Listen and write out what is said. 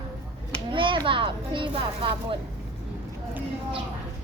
แม่บาป พี่บาป บาปหมด